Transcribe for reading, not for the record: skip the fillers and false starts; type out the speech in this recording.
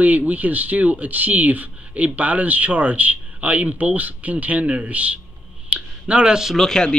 We can still achieve a balanced charge in both containers. Now let's look at the